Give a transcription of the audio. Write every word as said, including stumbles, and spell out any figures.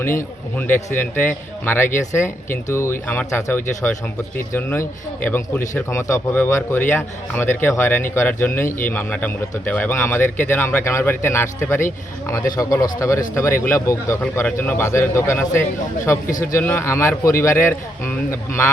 উনি হুন্ডা অ্যাক্সিডেন্টে মারা গিয়েছে, কিন্তু ওই আমার চাচা ওই যে সয় সম্পত্তির জন্যই এবং পুলিশের ক্ষমতা অপব্যবহার করিয়া আমাদেরকে হয়রানি করার জন্যই এই মামলাটা মূলত দেওয়া এবং আমাদেরকে যেন আমরা গ্রামের বাড়িতে না আসতে পারি, আমাদের সকল অস্থাবর স্থাবর এগুলা বোক দখল করার জন্য, বাজারের দোকান আছে, সব কিছুর জন্য আমার পরিবারের উম, মা।